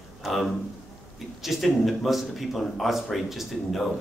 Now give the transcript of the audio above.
Just didn't, most of the people in Osprey just didn't know.